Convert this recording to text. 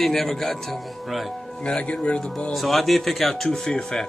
He never got to me. Right. I mean, I get rid of the ball. So I did pick out two fear factors.